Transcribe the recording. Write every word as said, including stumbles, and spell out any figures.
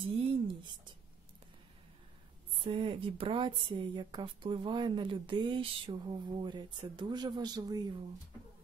Це вібрація, яка впливає на людей, що говорять. Це дуже важливо.